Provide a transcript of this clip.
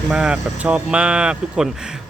มากแบบชอบมากทุกคน